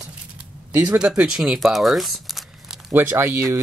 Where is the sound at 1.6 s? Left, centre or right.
Centre.